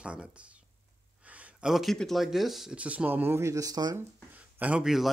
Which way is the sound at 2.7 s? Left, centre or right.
Right.